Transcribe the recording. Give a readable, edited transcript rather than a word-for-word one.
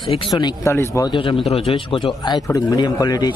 141 ભાવ થયો છે. મિત્રો, જોઈ શકો છો, આ થોડીક મીડિયમ ક્વોલિટી.